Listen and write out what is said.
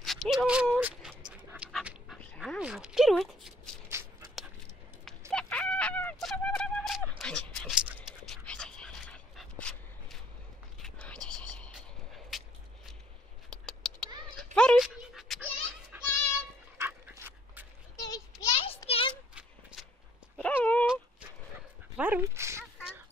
Egon! Brawo! Piruet! Chodź, chodź, chodź, chodź, chodź. Waruj! Pieskiem! Brawo! Waruj!